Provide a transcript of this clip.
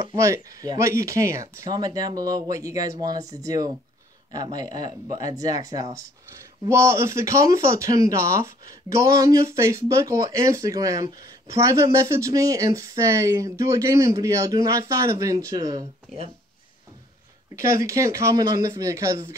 Wait, yeah. What you can't. Comment down below what you guys want us to do at Zach's house. Well, if the comments are turned off, go on your Facebook or Instagram, private message me and say, do a gaming video, do an outside adventure. Yep. Because you can't comment on this video because the